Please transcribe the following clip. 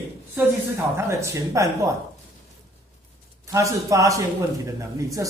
设计思考它的前半段，它是发现问题的能力，这。